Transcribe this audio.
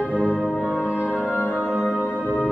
(no speech)